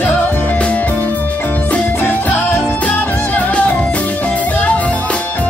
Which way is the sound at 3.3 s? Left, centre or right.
Left.